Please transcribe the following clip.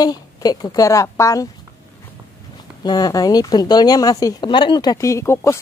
Kayak gegarapan. Nah, ini bentolnya masih kemarin udah dikukus.